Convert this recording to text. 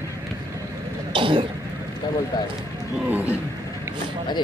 क्या बोलता है?